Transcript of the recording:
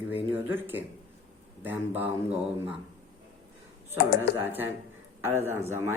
Güveniyordur ki ben bağımlı olmam. Sonra zaten aradan zaman.